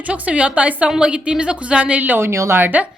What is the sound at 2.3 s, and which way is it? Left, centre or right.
Speech, right.